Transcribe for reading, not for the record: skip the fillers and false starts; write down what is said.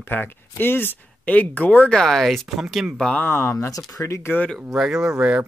Pack is a Gourgeist Pumpkin Bomb. That's a pretty good regular rare.